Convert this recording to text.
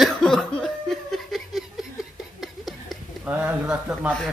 Lah anggere tak sedot mati.